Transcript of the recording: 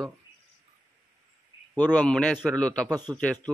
పూర్వం మునేశ్వరులు తపస్సు చేస్తూ.